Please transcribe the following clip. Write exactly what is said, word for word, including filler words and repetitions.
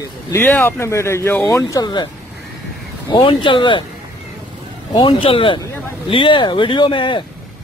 लिए आपने मेरे, ये ऑन चल रहा है, ऑन चल रहा है, ऑन चल रहा है, लिए वीडियो में है।